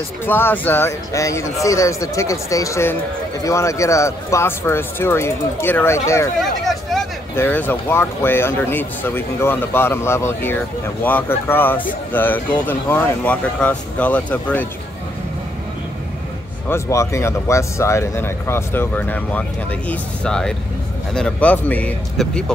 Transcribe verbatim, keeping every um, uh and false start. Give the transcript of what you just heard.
Plaza, and you can see there's the ticket station. If you want to get a Bosphorus tour, you can get it right there. There is a walkway underneath, so we can go on the bottom level here and walk across the Golden Horn and walk across Galata Bridge. I was walking on the west side and then I crossed over and I'm walking on the east side. And then above me, the people